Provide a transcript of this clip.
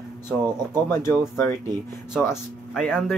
So Okuma Joe 30. So as I